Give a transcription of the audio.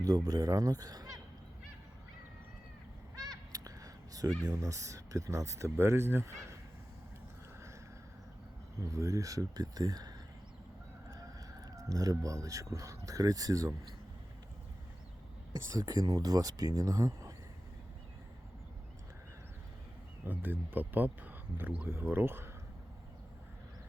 Добрий ранок. Сьогодні у нас 15 березня. Вирішив піти на рибалочку. Відкрити сезон. Закинув два спінінга. Один попап, другий горох.